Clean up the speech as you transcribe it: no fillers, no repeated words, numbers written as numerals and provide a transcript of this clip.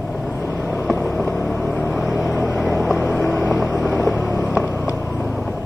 (no speech)